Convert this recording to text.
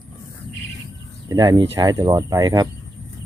จะได้มีใช้ตลอดไปครับ